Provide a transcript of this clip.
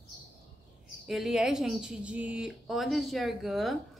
Ele é, gente, de óleos de argan.